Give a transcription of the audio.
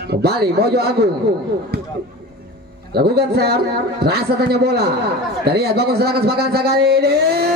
Kembali Mojo Agung lakukan serve, rasa tanya bola. Terlihat bangun serangan Spaganza kali ini.